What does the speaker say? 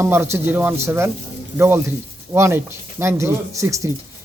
Number হচ্ছে 01733189363।